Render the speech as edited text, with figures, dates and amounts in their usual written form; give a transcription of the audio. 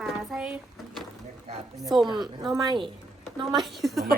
ใส่ ส้มหน่อไม้ หน่อไม้ หน่อไม้